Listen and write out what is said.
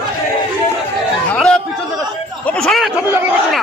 আরে পিছন থেকে। শোনো না, ছবি করছো না।